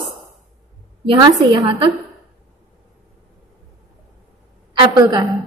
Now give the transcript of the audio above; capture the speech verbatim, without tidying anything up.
यहाँ से यहाँ तक एप्पल का है।